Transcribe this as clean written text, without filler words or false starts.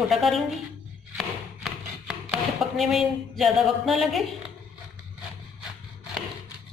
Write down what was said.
छोटा कर लूँगी ताकि पकने में ज़्यादा वक्त ना लगे।